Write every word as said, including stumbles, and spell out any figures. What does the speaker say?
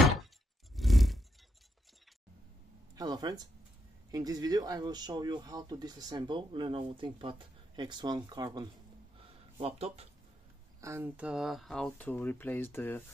Hello friends, in this video I will show you how to disassemble Lenovo ThinkPad X one Carbon laptop and uh, how to replace the